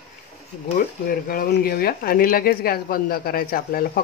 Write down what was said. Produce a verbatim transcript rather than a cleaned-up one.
गूळ विरघळवून घेऊया आणि लगेच गॅस बंद करायचा आपल्याला. फक्त.